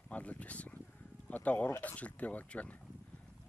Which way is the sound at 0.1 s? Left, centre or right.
Centre.